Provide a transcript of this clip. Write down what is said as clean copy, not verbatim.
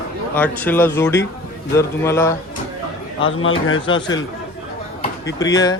800ला जोडी. जर तुम्हाला आज माल घ्यायचा असेल, ही प्रिय आहे.